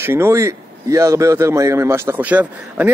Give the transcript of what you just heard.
השינוי יהיה הרבה יותר מהיר ממה שאתה חושב. אני